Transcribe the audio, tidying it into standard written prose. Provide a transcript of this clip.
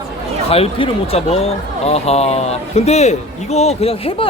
갈피를 못 잡어. 아하. 근데 이거 그냥 해봐.